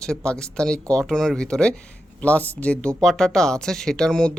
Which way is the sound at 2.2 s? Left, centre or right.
Left.